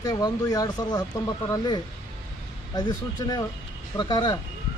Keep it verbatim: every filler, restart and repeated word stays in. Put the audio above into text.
ಒಂದು ಎರಡು ಸಾವಿರದ ಹತ್ತೊಂಬತ್ತರಲ್ಲಿ ಅಧಿಸೂಚನೆ ಪ್ರಕಾರ.